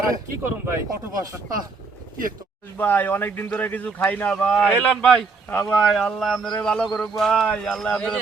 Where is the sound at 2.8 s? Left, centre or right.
Left.